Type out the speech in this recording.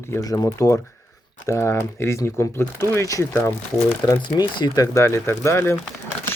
Є вже мотор та різні комплектуючі, там по трансмісії і так далі. Так далі.